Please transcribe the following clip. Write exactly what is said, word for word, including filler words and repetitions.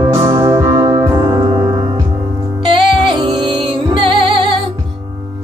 Amen.